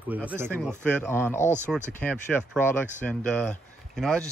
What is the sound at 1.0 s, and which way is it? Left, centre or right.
A man's voice, centre.